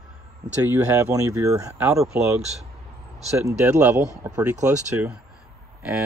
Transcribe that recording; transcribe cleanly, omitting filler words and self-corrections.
until you have one of your outer plugs sitting dead level or pretty close to, and